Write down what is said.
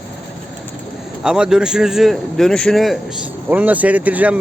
Ama dönüşünü onunla seyrettireceğim.